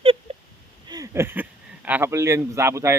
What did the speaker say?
ครับเรียนภาษาผู้ไทย